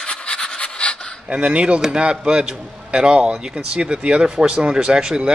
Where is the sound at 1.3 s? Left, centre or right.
Right.